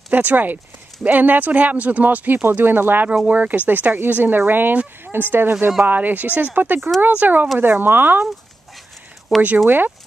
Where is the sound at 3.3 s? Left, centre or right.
Right.